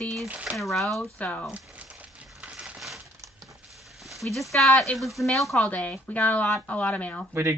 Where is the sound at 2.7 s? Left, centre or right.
Centre.